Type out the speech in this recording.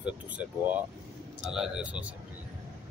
Fait tous ses douas, Allah exauce ses prières.